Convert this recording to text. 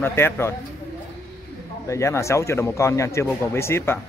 Đã test rồi. Đây giá là 6 triệu đồng một con nha, chưa bao gồm với ship ạ.